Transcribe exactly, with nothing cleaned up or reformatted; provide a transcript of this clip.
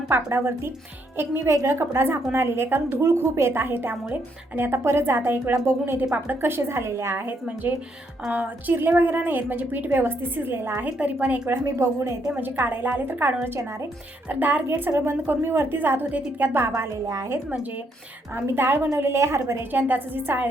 पापडावरती एक मी वेगळा कपडा झाकून आलेले आहे, कारण धूळ खूप येत आहे त्यामुळे. आणि आता परत जात आहे, एक वेळा बघून येते पापडं कसे झालेले आहेत. म्हणजे चिरले वगैरे नाही आहेत, म्हणजे पीठ व्यवस्थित शिजलेलं आहे, तरी पण एक वेळा मी बघून येते, म्हणजे काढायला आले तर काढूनच येणार आहे. तर दार गेट सगळं बंद करून मी वरती जात होते, तितक्यात बाबा आलेले आहेत. म्हणजे मी डाळ बनवलेली आहे हरभऱ्याची आणि त्याचं जी चाळ.